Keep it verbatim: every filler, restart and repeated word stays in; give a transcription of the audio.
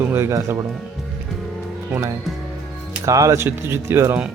தூங்க வைக்க ஆசைப்படுவோம். பூனை காலை சுற்றி சுற்றி வரும்.